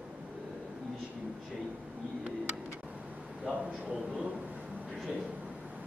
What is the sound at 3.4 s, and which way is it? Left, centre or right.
Speech, centre.